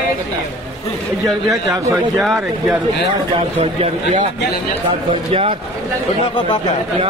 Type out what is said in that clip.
11 રૂપિયા, 411, 11 રૂપિયા, 411 રૂપિયા, 711 રૂપિયા.